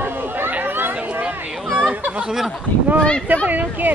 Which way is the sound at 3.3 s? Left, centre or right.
Right.